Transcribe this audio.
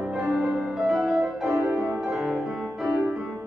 (no speech)